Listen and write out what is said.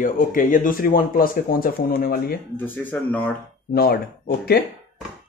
Okay, ये दूसरी one plus के कौन सा फोन होने वाली है? दूसरी sir Nord. Nord, okay.